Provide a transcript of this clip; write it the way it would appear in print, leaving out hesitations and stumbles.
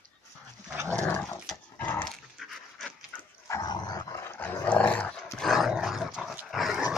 (no speech)